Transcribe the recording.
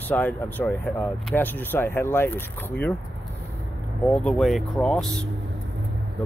Side, I'm sorry, passenger side headlight is clear all the way across. The